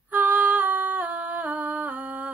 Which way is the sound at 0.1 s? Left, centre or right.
Right.